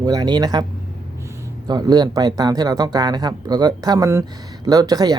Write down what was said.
เวลานี้นะครับ ก็เลื่อนไปตามที่เราต้องการนะครับ แล้วก็ถ้ามันเราจะขยาย